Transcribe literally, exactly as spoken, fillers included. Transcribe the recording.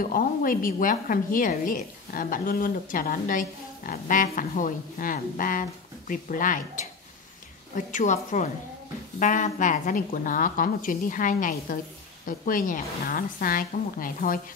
Always be welcome here, Liz. À, bạn luôn luôn được chào đón đây. À, ba phản hồi, à, ba replied. A tour front. Ba và gia đình của nó có một chuyến đi hai ngày tới tới quê nhà của nó là sai, có một ngày thôi.